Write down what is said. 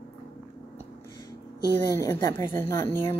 Even if that person is not near